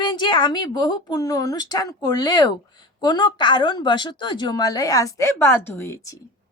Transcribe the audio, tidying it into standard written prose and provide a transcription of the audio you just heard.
যে আমি বহু পুণ্য অনুষ্ঠান করলেও কোনো কারণবশত যমালয়ে আসতে বাধ্য হয়েছি।